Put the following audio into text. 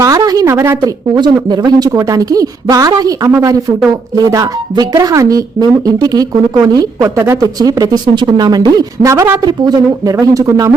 వారాహి నవరాత్రి పూజను నిర్వహించుకోవటానికి వారాహి అమ్మవారి ఫోటో లేదా విగ్రహాన్ని మేము ఇంటికి కొనుక్కొని కొత్తగా తెచ్చి ప్రతిష్ఠించుకున్నామండి. నవరాత్రి పూజను నిర్వహించుకున్నాము.